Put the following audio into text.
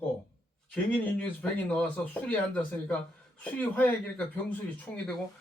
경인 인중에서 병이 나와서 술이 앉았으니까 술이 화약이니까 병술이 총이 되고.